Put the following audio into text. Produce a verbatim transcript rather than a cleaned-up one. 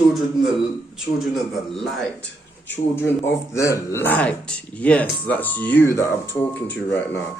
Children, the children of the light. Children of the light. Yes, that's you that I'm talking to right now.